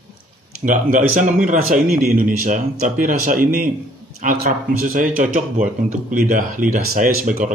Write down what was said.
Nggak bisa nemuin rasa ini di Indonesia, tapi rasa ini akrab, maksud saya cocok buat untuk lidah lidah saya sebagai orang.